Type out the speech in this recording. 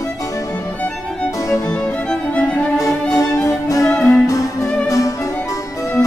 (no speech)